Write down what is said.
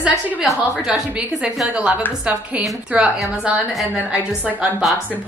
It's actually gonna be a haul for Joshy B because I feel like a lot of the stuff came throughout Amazon and then I just like unboxed and put